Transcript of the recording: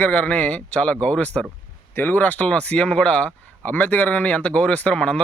గారిని చాలా గౌరవిస్తారు. తెలుగు రాష్ట్రాల్లో ఉన్న సీఎం కూడా అంబేద్కర్ గారిని ఎంత గౌరవిస్తారో మనందరం.